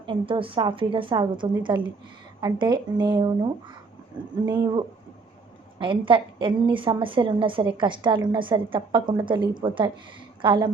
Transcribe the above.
ఎంతో సాఫీగా సాగుతుంది తల్లి. అంటే నీవు ఎన్ని సమస్యలున్నా సరే, కష్టాలున్నా సరే తప్పకుండా తొలగిపోతాయి. కాలం.